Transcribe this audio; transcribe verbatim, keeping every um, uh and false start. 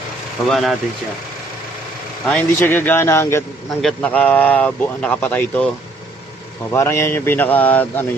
Baba natin siya. Ah, hindi siya gagana hanggat, hanggat naka, bu- nakapatay ito. O, parang yan yung pinaka, ano.